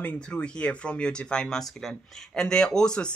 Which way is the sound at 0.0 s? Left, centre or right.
Centre.